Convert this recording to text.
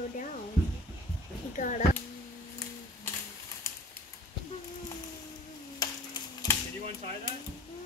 Down. He got up. Can you untie that?